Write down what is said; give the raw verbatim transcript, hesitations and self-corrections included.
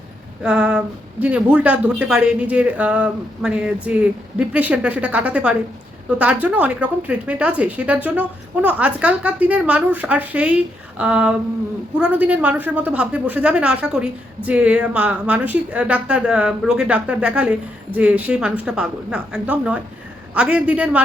যিনি ভুলটা ধরতে পারে, নিজের মানে যে ডিপ্রেশনটা সেটা কাটাতে পারে। তো তার জন্য অনেক রকম ট্রিটমেন্ট আছে। সেটার জন্য কোনো আজকালকার দিনের মানুষ আর সেই পুরোনো দিনের মানুষের মতো ভাবতে বসে যাবে না আশা করি যে মানসিক ডাক্তার, রোগের ডাক্তার দেখালে যে সেই মানুষটা পাগল, না, একদম নয়। আগের দিনের।